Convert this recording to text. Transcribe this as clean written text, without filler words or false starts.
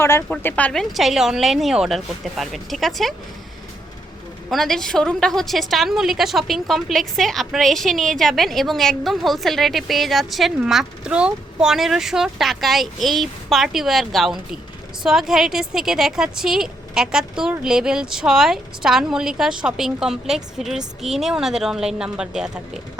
Order করতে পারবেন, চাইলে অনলাইনে অর্ডার করতে পারবেন, ঠিক আছে? ওনাদের শোরুমটা হচ্ছে ইস্টার্ন মল্লিকা শপিং কমপ্লেক্সে, আপনারা এসে নিয়ে যাবেন এবং একদম হোলসেল রেটে পেয়ে যাচ্ছেন মাত্র 1500 টাকায় এই পার্টি ওয়্যার গাউনটি। সোয়াগ হেরিটেজ থেকে দেখাচ্ছি, 71 level 6, eastern Mallika shopping complex. ভিডিওর স্ক্রিনে ওনাদের অনলাইন নাম্বার দেওয়া থাকবে।